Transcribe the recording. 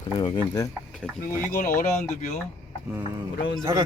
그리고 여기 이제 계기판. 그리고 이건 around view. Around.